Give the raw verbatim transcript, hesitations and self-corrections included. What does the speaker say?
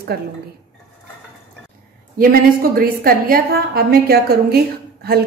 कर लूंगी। ये मैंने इसको ग्रीस कर लिया था। अब मैं क्या करूंगी, हल्का।